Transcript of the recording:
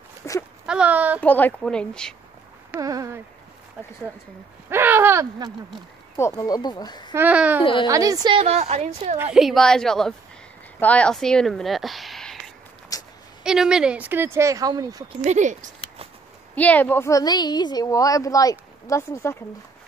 Hello. But like 1 inch. Like a certain someone. What, the little brother? I didn't say that. I didn't say that. You might as well have. Right, I'll see you in a minute. In a minute? It's going to take how many fucking minutes? Yeah, but for these, it won't. It'll be like less than a second.